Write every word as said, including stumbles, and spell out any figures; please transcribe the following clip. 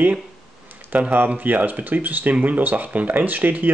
Dann haben wir als Betriebssystem Windows acht Punkt eins steht hier.